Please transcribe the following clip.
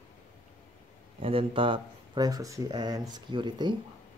And then tap privacy and security.